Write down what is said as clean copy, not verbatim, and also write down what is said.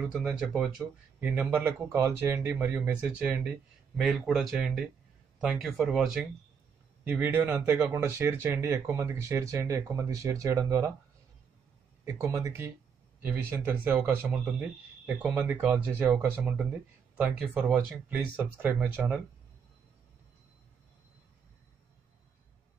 జరుగుతుందని చెప్పవచ్చు. ఈ నెంబర్లకు కాల్ చేయండి మరియు మెసేజ్ చేయండి, మెయిల్ కూడా చేయండి. Thank you for watching. ఈ వీడియోని అంతేకాకుండా షేర్ చేయండి, ఎక్కువ మందికి షేర్ చేయండి. ఎక్కువ మందికి షేర్ చేయడం ద్వారా ఎక్కువ మందికి ఈ విషయం తెలిసే అవకాశం ఉంటుంది, ఎక్కువ మంది కాల్ చేసే అవకాశం ఉంటుంది. Thank you for watching. Please subscribe my channel.